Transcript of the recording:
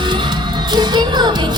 Keep it moving.